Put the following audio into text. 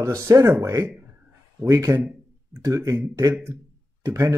The theta way, we can do in dependent.